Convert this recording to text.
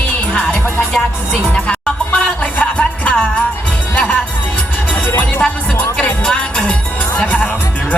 หาได้ค่อนข้างยากจริงๆนะคะมากๆเลยค่ะท่านขานะคะ วันนี้ท่านรู้สึกว่าเก่งมากเลยนะคะ ครับทีม